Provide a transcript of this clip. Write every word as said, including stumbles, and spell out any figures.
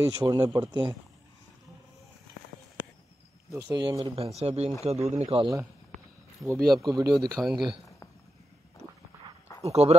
ही छोड़ने पड़ते हैं। दोस्तों ये मेरी भैंसें, अभी इनका दूध निकालना है, वो भी आपको वीडियो दिखाएंगे। कोबरा।